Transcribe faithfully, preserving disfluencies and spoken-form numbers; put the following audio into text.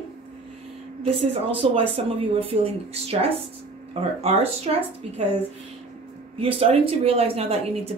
This is also why some of you are feeling stressed or are stressed, because you're starting to realize now that you need to